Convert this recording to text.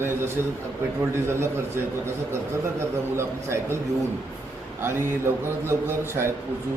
जसे पेट्रोल डिझेलला खर्च येतो तसं खर्च न करता मुलं आपली सायकल घेऊन आणि लवकरात लवकर शाळेत पोचू.